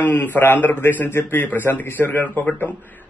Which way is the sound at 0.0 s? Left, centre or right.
Left.